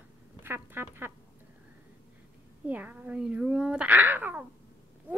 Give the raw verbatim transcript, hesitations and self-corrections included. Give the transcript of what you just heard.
Pop, pop, pop. Yeah, I mean, who wants that? Ow!